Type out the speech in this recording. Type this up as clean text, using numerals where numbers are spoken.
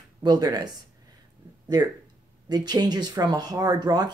Wilderness. It changes from a hard rocky